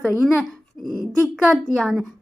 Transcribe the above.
Yine dikkat yani.